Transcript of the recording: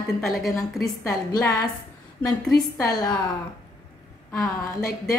Talaga ng crystal glass, ng crystal like.